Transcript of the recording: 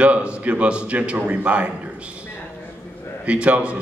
Does give us gentle reminders. He tells us.